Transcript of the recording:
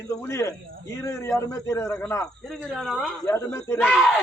இந்த உளி இருக்கிற யாருமே தெரியாது கண்ணா. இருக்கிற இடம் யாருமே தெரியாது.